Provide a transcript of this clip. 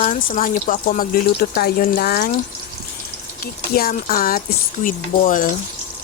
Samahan niyo po ako, magluluto tayo ng kikiam at squid ball.